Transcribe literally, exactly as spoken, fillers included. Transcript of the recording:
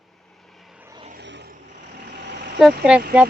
Subscribe.